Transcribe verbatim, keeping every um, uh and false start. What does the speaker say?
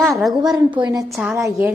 రఘువరన్ పోయిన చాలా ఏళ్ళ.